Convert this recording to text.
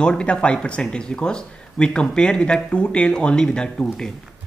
Not with the 5%, because we compare with the two tail only with the two tail.